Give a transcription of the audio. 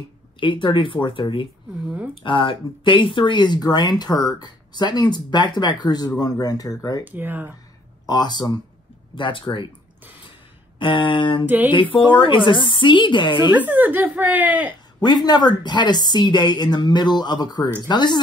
8:30 to 4:30. Mm-hmm. Day 3 is Grand Turk. So that means back-to-back cruises we're going to Grand Turk, right? Yeah. Awesome. That's great. And day 4 is a sea day. So this is a different... We've never had a sea day in the middle of a cruise. Now, this is